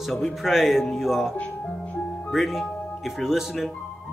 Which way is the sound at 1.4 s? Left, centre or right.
Left.